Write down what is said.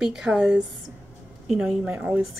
Because, you know, you might always